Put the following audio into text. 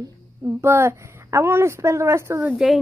But I want to spend the rest of the day.